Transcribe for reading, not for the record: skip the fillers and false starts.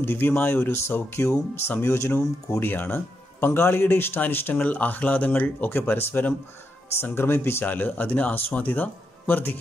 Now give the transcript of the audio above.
ദിവ്യമായ ഒരു സൗഖ്യവും സംയോജനവും കൂടിയാണ്. പങ്കാളിയുടെ ഇഷ്ടാനിഷ്ടങ്ങൾ, ആഹ്ലാദങ്ങൾ ഒക്കെ പരസ്പരം സംക്രമിപ്പിച്ചാൽ അതിന് ആസ്വാദ്യത വർദ്ധിക്കും.